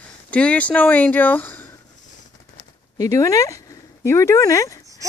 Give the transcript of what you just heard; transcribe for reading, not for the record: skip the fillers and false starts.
Do your snow angel. You doing it? You were doing it.